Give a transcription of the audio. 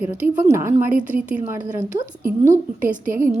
ಇರುತ್ತೆ. ಇವಾಗ ನಾನು ಮಾಡಿದ ರೀತಿಲಿ ಮಾಡಿದ್ರಂತೂ ಇನ್ನೂ ಟೇಸ್ಟಿಯಾಗಿ ಇನ್ನೂ.